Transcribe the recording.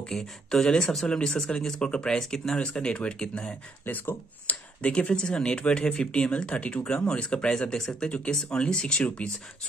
Okay, तो चलिए सबसे पहले हम डिस्कस करेंगे इस प्रोडक्ट का प्राइस कितना है और इसका नेट वेट कितना है। Let's go. देखिए फ्रेंड्स, इसका नेट वेट है 50 ml 32 ग्राम और इसका प्राइस आप देख सकते हैं जो कि ओनली 60 रुपीज़।